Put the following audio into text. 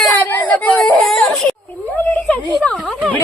എന്നാലും ശശി, ഇതാരാ?